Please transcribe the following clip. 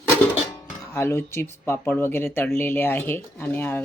आलू chips, पापड वगैरे तळलेले आहे आणि.